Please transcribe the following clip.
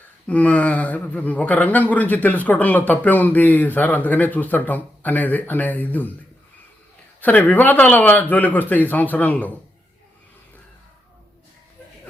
ఒక రంగం గురించి తెలుసుకోవడంలో తప్పే ఉంది సార్, అందుకనే చూస్తుంటాం అనే ఇది ఉంది. సరే, వివాదాల జోలికి వస్తే ఈ సంవత్సరంలో.